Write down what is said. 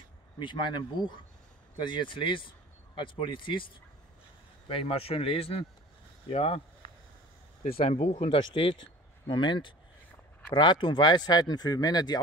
Mich meinem Buch, das ich jetzt lese, als Polizist, werde ich mal schön lesen. Ja, das ist ein Buch und da steht, Moment, Rat und Weisheiten für Männer, die